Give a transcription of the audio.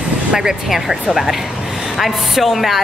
My ripped hand hurts so bad. I'm so mad.